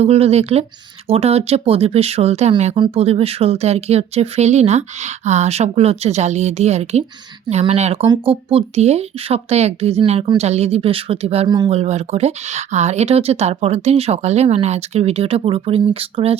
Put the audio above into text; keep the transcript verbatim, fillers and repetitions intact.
ভিডিওগুলো দেখলে ওটা হচ্ছে প্রদীপের সলতে। আমি এখন প্রদীপের সলতে আর কি হচ্ছে ফেলি না, সবগুলো হচ্ছে জ্বালিয়ে দিই আর কি। মানে এরকম কর্পূর দিয়ে সপ্তাহে এক দুই দিন এরকম জ্বালিয়ে দিই, বৃহস্পতিবার মঙ্গলবার করে। আর এটা হচ্ছে তারপরের দিন সকালে, মানে আজকের ভিডিওটা পুরোপুরি মিক্স করে।